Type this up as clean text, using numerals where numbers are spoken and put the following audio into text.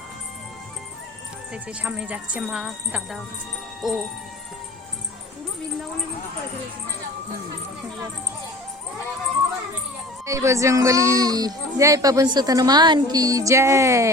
এই যে সামনে যাচ্ছে মা, দাদা, ও। পুরো বৃন্দাবনের মতো করে ফেলেছে। জয় বজরংবলী, জয় পবন সুত হনুমান কি জয়।